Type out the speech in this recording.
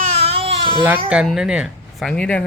รักกันนะเนี่ย ฝั่งนี้ได้